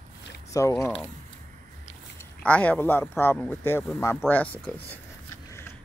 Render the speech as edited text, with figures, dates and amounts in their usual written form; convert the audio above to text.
So I have a lot of problem with that with my brassicas.